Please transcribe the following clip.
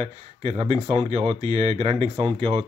कि rubbing sound क्या होती है, ग्राइंडिंग साउंड क्या होती।